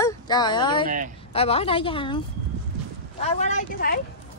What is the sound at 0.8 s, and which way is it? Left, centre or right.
Speech, right.